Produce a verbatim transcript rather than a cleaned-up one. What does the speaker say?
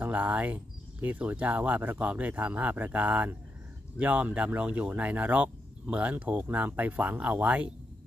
ทั้งหลายภิกษุเจ้าว่าประกอบด้วยธรรมห้าประการ ย่อมดำรงอยู่ในนรกเหมือนถูกนำไปฝังเอาไว้